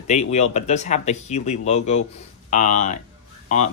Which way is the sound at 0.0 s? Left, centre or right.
Centre.